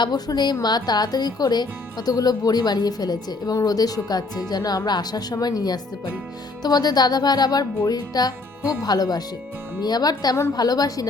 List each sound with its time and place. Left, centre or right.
0.0 s a woman's voice: left